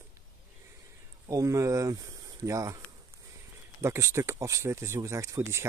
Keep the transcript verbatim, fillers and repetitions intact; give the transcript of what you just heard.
Om, uh, ja, dat ik een stuk afsluiten, zo gezegd, voor die schapen.